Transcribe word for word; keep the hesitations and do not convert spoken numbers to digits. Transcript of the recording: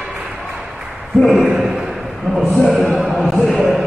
Philly, number seven, Isaiah.